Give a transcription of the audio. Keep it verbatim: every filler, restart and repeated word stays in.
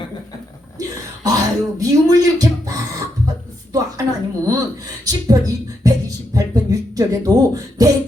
아유, 미움을 이렇게 막 받을 수도 하나님은 시편 백이십팔 편 육 절에도 내.